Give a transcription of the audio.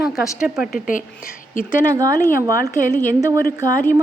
நான் கஷ்டப்பட்டுட்டேன். இத்தனை காலம் என் வாழ்க்கையில் எந்த ஒரு காரியமும்.